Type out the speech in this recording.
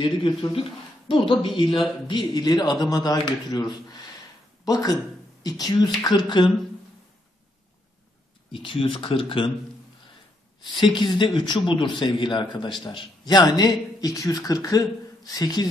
İleri götürdük. Burada bir ileri adıma daha götürüyoruz. Bakın 240'ın 8'de 3'ü budur sevgili arkadaşlar. Yani 240'ı 8